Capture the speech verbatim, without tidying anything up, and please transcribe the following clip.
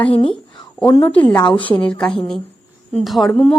কাহিনী, অন্যটি লাউ সেনের কাহিনী। ধর্ম।